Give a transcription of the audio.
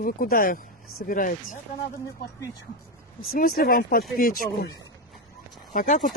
Вы куда их собираете? Это надо мне под печку. В смысле вам под печку? А как вот?